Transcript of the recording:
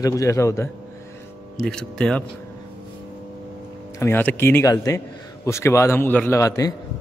कुछ ऐसा होता है, देख सकते हैं आप। हम यहाँ से की निकालते हैं, उसके बाद हम उधर लगाते हैं।